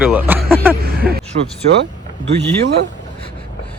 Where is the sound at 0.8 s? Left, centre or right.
Right.